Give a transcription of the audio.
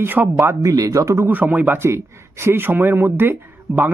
এই সব বাদ দিলে যতটুকু সময় বাঁচে সেই সময়ের মধ্যে বাংলা।